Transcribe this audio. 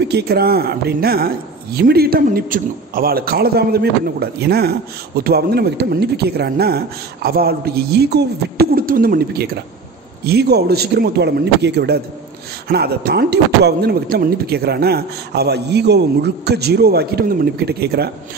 கேட்குறான் அப்படின்னா இமிடியேட்டாக மன்னிச்சிடணும். அவளை காலதாமதமே பண்ணக்கூடாது. ஏன்னா ஒத்துவா வந்து நம்மக்கிட்ட மன்னிப்பு கேட்குறான்னா அவளுடைய ஈகோவை விட்டு கொடுத்து வந்து மன்னிப்பு கேட்குறான். ஈகோ அவ்வளோ சீக்கிரம் ஒத்துவாளை மன்னிப்பு கேட்க விடாது. ஆனால் அதை தாண்டி ஒத்துவா வந்து நம்மக்கிட்ட மன்னிப்பு கேட்குறான்னா அவள் ஈகோவை முழுக்க ஜீரோவாக்கிட்டு வந்து மன்னிப்பு கிட்ட கேட்குறா.